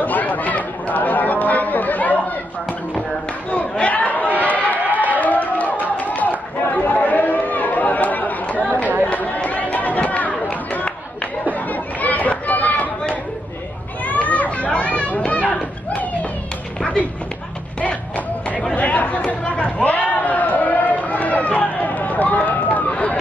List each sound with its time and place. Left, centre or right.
0.0 s chatter: left
3.5 s a sound: left
4.7 s crowd: right
5.0 s music: left
6.7 s chatter: left
9.4 s run: left
11.7 s chatter: left
14.0 s chatter: left
18.8 s chatter: left